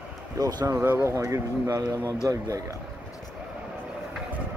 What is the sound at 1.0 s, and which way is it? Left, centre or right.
Speech, right.